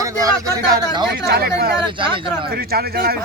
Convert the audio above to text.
30-40 જણા.